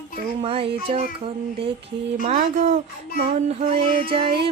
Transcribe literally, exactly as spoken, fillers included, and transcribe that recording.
তোমায় যখন দেখি মাগো মন হয়ে যায়।